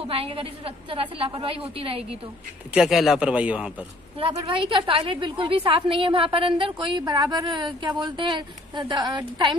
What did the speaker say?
हो पाएंगे अगर इस तरह से लापरवाही होती रहेगी तो। क्या क्या लापरवाही है वहाँ पर? लापरवाही क्या, टॉयलेट बिल्कुल भी साफ नहीं है वहाँ पर, अंदर कोई बराबर क्या बोलते हैं टाइम।